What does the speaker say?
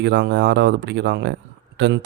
படிக்கிறாங்க, ஆறாவது படிக்கிறாங்க, 10th.